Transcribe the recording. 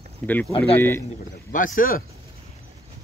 बिल्कुल भी। बस।